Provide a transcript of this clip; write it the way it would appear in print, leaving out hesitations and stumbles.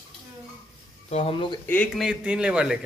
तो हम लोग एक नहीं 3 लेबर लेके।